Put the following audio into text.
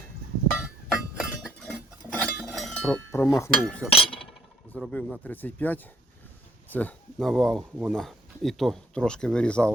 Промахнувся. Зробив на 35. Це на вал вона. І то трошки вирізав.